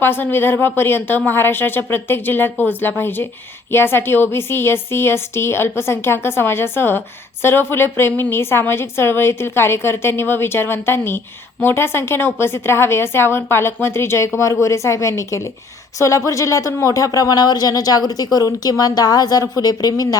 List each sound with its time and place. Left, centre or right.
0.0 s a woman's voice: left